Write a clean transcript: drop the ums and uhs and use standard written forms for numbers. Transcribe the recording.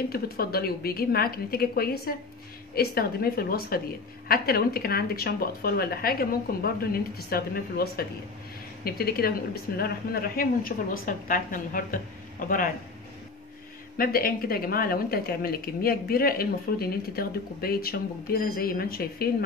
انت بتفضليه وبيجيب معاكي نتيجة كويسة استخدميه في الوصفة ديت. حتى لو انت كان عندك شامبو أطفال ولا حاجة ممكن برضو ان انت تستخدميه في الوصفة ديت. نبتدي كده ونقول بسم الله الرحمن الرحيم ونشوف الوصفة بتاعتنا النهارده عبارة عن إيه. مبدئيا كده يا جماعة، لو انت هتعملي كمية كبيرة المفروض ان انت تاخدي كوباية شامبو كبيرة زي ما أنتم شايفين.